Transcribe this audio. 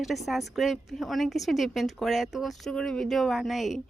একটা সাবস্ক্রাইব অনেক কিছু ডিপেন্ড করে, এত কষ্ট করে ভিডিও বানাই।